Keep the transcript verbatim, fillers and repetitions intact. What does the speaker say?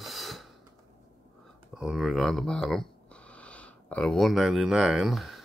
Oh, here we go on the bottom. Out of one ninety-nine.